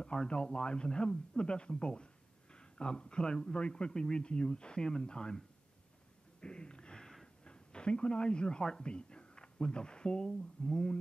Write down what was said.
Our adult lives and have the best of both. Could I very quickly read to you Salmon Time? Synchronize your heartbeat with the full moon.